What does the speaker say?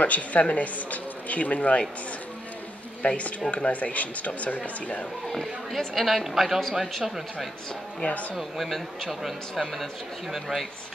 Much a feminist human rights based organisation, Stop Surrogacy Now. Yes, and I'd also add children's rights. Yes. So women, children's, feminist, human rights.